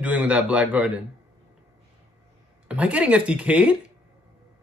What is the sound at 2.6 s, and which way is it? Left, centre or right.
Speech, centre.